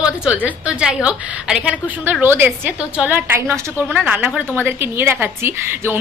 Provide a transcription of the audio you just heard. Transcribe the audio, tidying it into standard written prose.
মতো চলছে। তো যাই হোক, আর এখানে খুব সুন্দর রোদ এসছে। তো চলো আর টাইম নষ্ট করবো না, রান্নাঘরে তোমাদেরকে নিয়ে দেখাচ্ছি যে।